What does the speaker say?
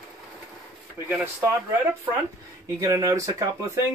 We're going to start right up front. You're going to notice a couple of things.